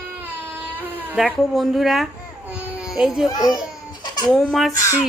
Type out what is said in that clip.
দেখো বন্ধুরা, এই যে ওম আর শ্রী।